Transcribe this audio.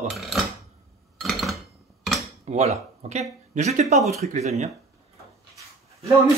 Voilà, ok. Ne jetez pas vos trucs, les amis, hein. Là, on est